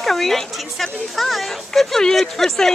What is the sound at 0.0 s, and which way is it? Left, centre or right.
A woman's voice, centre.